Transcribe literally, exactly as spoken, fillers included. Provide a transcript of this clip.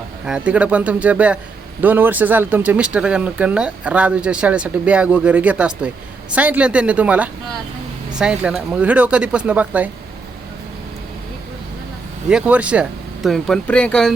हा, तिकडं पण तुमच्या बॅ दोन वर्ष झालं तुमच्या मिस्टरांकडनं राजूच्या शाळेसाठी बॅग वगैरे घेत असतोय. सांगितलं ना त्यांनी तुम्हाला? सांगितलं ना. मग व्हिडिओ कधीपासून बघताय? एक वर्ष. तुम्ही पण प्रियंका.